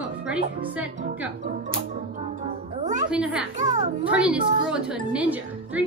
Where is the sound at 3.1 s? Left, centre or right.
Centre.